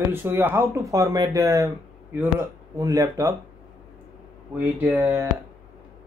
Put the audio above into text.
I will show you how to format your own laptop with.